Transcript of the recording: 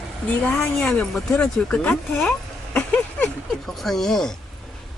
네가 항의하면 뭐 들어줄 것 같아? 속상해.